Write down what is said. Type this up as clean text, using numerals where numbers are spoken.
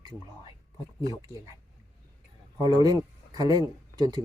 ถึง100เพราะมี6เกียร์ไง พอเราเร่งคันเร่งจนถึง